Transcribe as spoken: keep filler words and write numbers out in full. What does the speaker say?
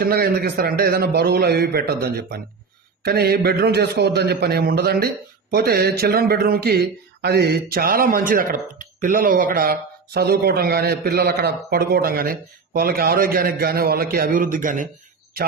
చిన్నగా ఎందుకు ఇస్తారంటే ఏదైనా బరువులు అవి ఇవి పెట్టొద్దని చెప్పని. కానీ బెడ్రూమ్ చేసుకోవద్దని చెప్పని ఏమి ఉండదండి. పోతే చిల్డ్రన్ బెడ్రూమ్కి అది చాలా మంచిది. అక్కడ పిల్లలు అక్కడ చదువుకోవటం కానీ, పిల్లలు అక్కడ పడుకోవటం కానీ, వాళ్ళకి ఆరోగ్యానికి కానీ, వాళ్ళకి అభివృద్ధికి కానీ.